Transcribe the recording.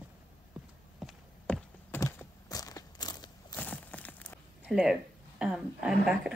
Hello. I'm back at